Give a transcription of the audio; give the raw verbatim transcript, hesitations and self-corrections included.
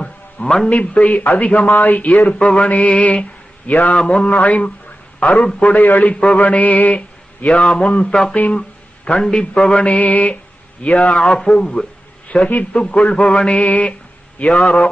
மன்னிப்பை அதிகமாய் ஏற்பவனே, யா முன்இம் அருட்கொடை அளிப்பவனே, யா முன்தகிம் தண்டிப்பவனே, யா அஃபுவ் சகித்துக் கொள்பவனே, யா.